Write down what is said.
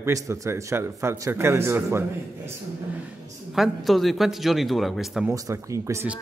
Questo, cioè, cercare di tirare fuori. Assolutamente, assolutamente. Quanti giorni dura questa mostra qui in questi